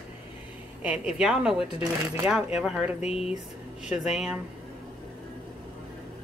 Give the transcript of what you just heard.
And if y'all know what to do with these, if y'all ever heard of these, Shazam.